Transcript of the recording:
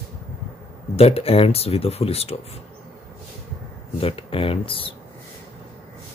That ends with a full stop. That ends.